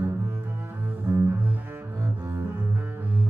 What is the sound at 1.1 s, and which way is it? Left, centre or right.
Double bass, right.